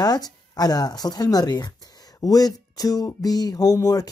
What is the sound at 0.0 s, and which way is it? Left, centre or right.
Speech, left.